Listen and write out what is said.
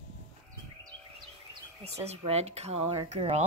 This is Red Collar Girl.